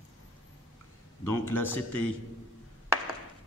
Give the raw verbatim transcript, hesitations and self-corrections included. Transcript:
Donc là, c'était.